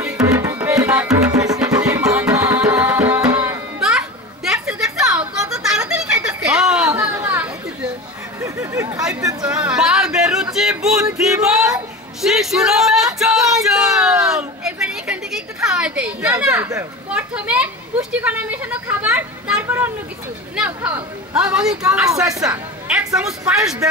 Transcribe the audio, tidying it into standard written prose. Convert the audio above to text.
বাহ, দেখছো দেখছো কত তাড়াতাড়ি খাইতেছে। খাইতে চায়। বাড়বে রুচি বুদ্ধি বল, শিশুরা চঞ্চল। এবার এখান থেকে একটু খাওয়াই দেই। না না, প্রথমে পুষ্টিকণা মেশানো খাবার, তারপর অন্য কিছু। নাও খাওয়াও। আচ্ছা আচ্ছা, এক চামচ পায়েস।